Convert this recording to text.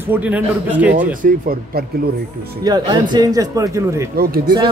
1400 rupees kg. You all say for per kilo rate, you say. Yeah, I am saying just per kilo rate. Okay, this is